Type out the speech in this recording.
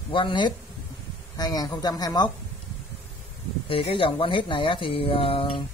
One Hit 2021. Thì cái dòng One Hit này thì.